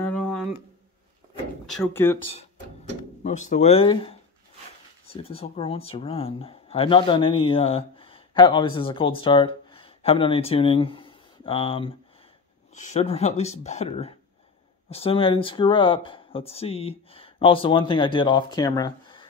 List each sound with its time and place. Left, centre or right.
0.0 s a sound: centre
1.7 s speech: centre
2.3 s speech: left